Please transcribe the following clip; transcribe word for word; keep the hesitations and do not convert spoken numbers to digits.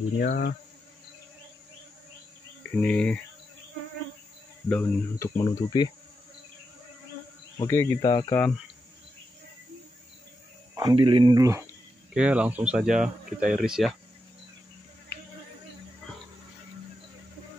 Punya ini daun untuk menutupi. Oke, kita akan ambil ini dulu. Oke, langsung saja kita iris ya.